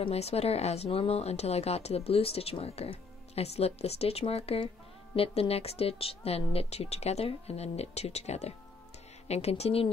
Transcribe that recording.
Of my sweater as normal until I got to the blue stitch marker. I slipped the stitch marker, knit the next stitch, then knit two together, and then knit two together, and continue.